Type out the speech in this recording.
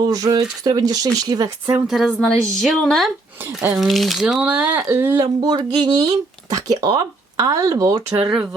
Które będzie szczęśliwe. Chcę teraz znaleźć zielone Lamborghini, takie o, albo czerwone.